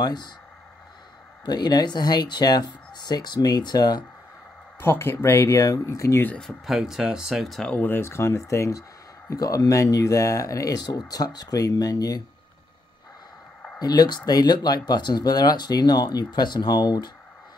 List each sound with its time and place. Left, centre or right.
0.0 s speech: left
1.4 s speech: left
4.7 s speech: left
6.4 s speech: centre
7.7 s speech: left
13.7 s speech: left